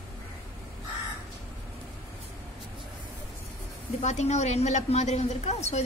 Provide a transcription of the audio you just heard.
இது பார்த்தீங்கன்னா ஒரு என்வலப் மாதிரி வந்திருக்கா. ஸோ.